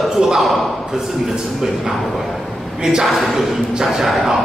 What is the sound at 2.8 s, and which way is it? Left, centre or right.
Speech, centre.